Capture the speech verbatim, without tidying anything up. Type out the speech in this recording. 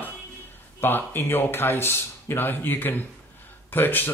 But in your case, you know, you can purchase it.